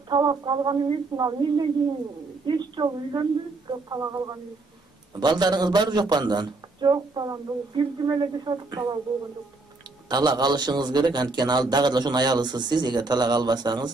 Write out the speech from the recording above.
Талак алган эмесмин. Ал менден кийин беш жолу үйлөндү, бирок талак алган эмесмин. Балдарыңыз барбы, жокпу андан? Жок, балам, бул бир жыл эле жашадык, бала болгон жок. Талак алышыңыз керек, анткени ал дагы деле ошонун аялысыз сиз. Эгер талак албасаңыз.